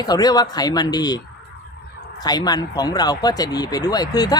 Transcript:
เขาเรียกว่าไขมันดี ไขมันของเราก็จะดีไปด้วย คือถ้า